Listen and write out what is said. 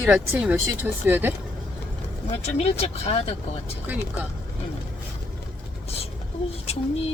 내일 아침 몇 시에 철수해야 돼? 오늘 좀 일찍 가야 될 것 같아. 그러니까. 응. 정리.